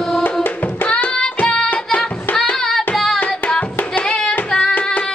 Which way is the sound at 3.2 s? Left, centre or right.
Left.